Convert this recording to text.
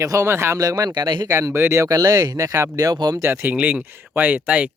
จะโทรมาถามเรื่องมันก็ได้คือกันเบอร์เดียวกันเลยนะครับ เดี๋ยวผมจะทิ้งลิงก์ไว้ใต้